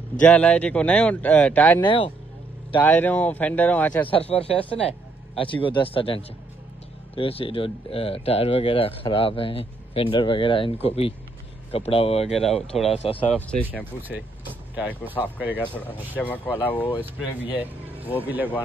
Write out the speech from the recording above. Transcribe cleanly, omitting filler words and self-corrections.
जै लाइ जेको नयो टायर नयो टायरों फेंडरों अच्छा सर्फ वर्फ हस न अची को दस्ता टेंशन। तो ऐसे जो टायर वगैरह ख़राब हैं, फेंडर वगैरह, इनको भी कपड़ा वगैरह थोड़ा सा सर्फ से शैम्पू से टायर को साफ़ करेगा। थोड़ा सा चमक वाला वो स्प्रे भी है, वो भी लगवाना।